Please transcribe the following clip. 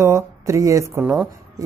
So 3 వేసుకున్నాం.